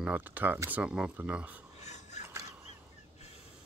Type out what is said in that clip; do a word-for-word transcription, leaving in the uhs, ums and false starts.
Not to tighten something up enough.